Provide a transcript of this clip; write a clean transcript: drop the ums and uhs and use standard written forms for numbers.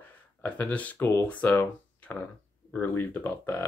I finished school, so kind of relieved about that.